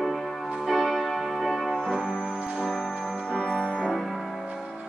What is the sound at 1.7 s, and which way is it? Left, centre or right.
Music, right.